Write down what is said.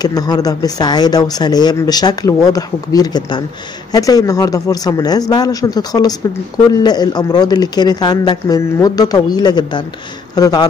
النهاردة بسعادة وسلام بشكل واضح وكبير جدا. هتلاقي النهاردة فرصة مناسبة علشان تتخلص من كل الأمراض اللي كانت عندك من مدة طويلة جدا. هتتعرض.